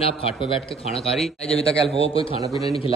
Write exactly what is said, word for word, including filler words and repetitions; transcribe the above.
आप खाट पे बैठ के खाना खा रही है, अभी तक अल्फा को कोई खाना पीना नहीं खिला।